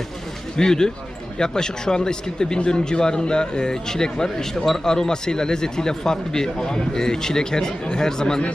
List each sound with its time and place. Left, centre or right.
0.5 s speech: left